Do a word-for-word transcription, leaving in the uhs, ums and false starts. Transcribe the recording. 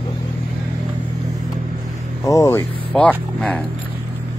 Holy fuck, man.